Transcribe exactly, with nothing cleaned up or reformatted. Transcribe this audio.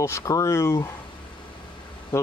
Screw.